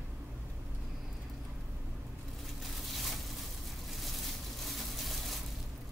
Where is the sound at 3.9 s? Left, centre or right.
Centre.